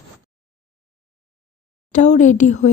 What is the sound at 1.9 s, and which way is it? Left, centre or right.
Speech, left.